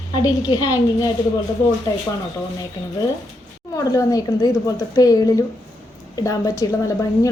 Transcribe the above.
അടിയിലേക്ക് ഹാങ്ങിങ് ആയിട്ട് ഇതുപോലത്തെ ബോൾ ടൈപ്പാണ് കേട്ടോ വന്നേക്കുന്നത്. മോഡൽ വന്നേക്കുന്നത് ഇതുപോലത്തെ പേളിലും ഇടാൻ പറ്റിയുള്ള നല്ല ഭംഗി.